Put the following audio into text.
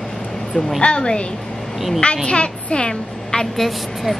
doing anything. I text him. I dished him.